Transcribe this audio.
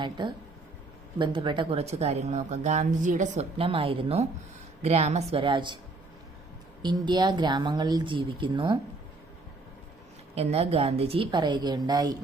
ആയിട്ട് ബന്ധപ്പെട്ട കുറച്ച് കാര്യങ്ങൾ നോക്കാം. ഗാന്ധിജിയുടെ സ്വപ്നമായിരുന്നു ഗ്രാമസ്വരാജ്. ഇന്ത്യ ഗ്രാമങ്ങളിൽ ജീവിക്കുന്നു എന്ന് ഗാന്ധിജി പറയുകയുണ്ടായി.